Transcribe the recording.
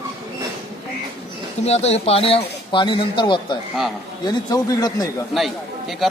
तुम्ही आता हे पाणी पाणी नंतर वाटताय, हा हा यांनी चव बिघडत नाही का? नाही, ते.